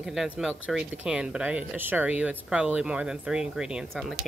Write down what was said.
Condensed milk to read the can, but I assure you it's probably more than 3 ingredients on the can.